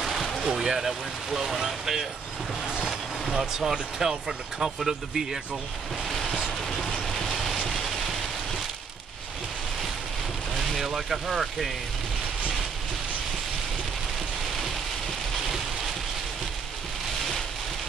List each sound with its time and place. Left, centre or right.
0.0 s a sound: centre
0.4 s speech: centre
0.8 s speech: centre
3.3 s speech: right
4.7 s speech: centre
6.9 s vehicle: centre
10.5 s vehicle: centre
11.1 s speech: centre